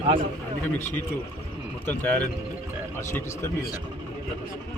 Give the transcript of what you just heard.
అందుకే మీకు షీటు మొత్తం తయారైంది. ఆ షీట్ ఇస్తే మీరు.